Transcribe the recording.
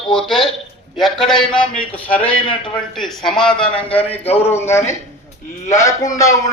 పోతే ఎక్కడైనా మీకు సరైనటువంటి సమాధానం కానీ గౌరవం కానీ లేకుండా.